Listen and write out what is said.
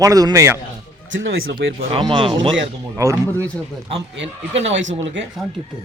போனது உண்மையா? சின்ன வயசுல போயிருப்பாரு. ஆமா. குழந்தையா இருக்கும்போது. அவர் 50 வயசுல போயிருக்கேன். இப்போ என்ன வயசு உங்களுக்கு? 72.